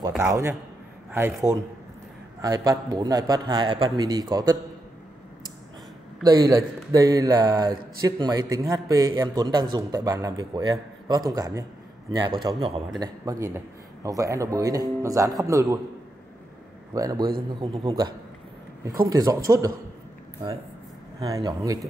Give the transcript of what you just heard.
Quả táo nhá, iPhone, iPad 4, iPad 2, iPad mini có tất. Đây là chiếc máy tính HP em Tuấn đang dùng tại bàn làm việc của em. Các bác thông cảm nhé. Nhà có cháu nhỏ mà, đây này, bác nhìn này, nó vẽ nó bới này, nó dán khắp nơi luôn. Vẽ nó bới nó không thông cảm. Mình không thể dọn suốt được. Đấy, hai nhỏ nó nghịch.